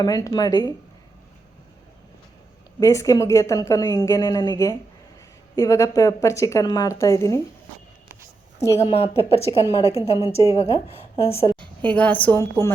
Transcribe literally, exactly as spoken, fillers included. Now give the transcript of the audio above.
Comment ಮಾಡಿ. ಬೇಸಿಗೆ ಮುಗಿಯೋ ತನಕನೂ ಹಿಂಗೇನೆ ನನಗೆ. ಇವಾಗ ಪೆಪ್ಪರ್ ಚಿಕನ್ ಮಾಡ್ತಾಯಿದ್ದೀನಿ. ಈಗ ಮಾ ಪೆಪ್ಪರ್ ಚಿಕನ್ ಮಾಡೋಕ್ಕಿಂತ ಮುಂಚೆ ಇವಾಗ ಸ್ವಲ್ಪ ಈಗ ಸೋಂಪು.